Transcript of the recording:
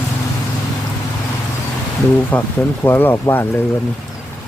ดูผักสวนครัวรอบบ้านเลยวันนี้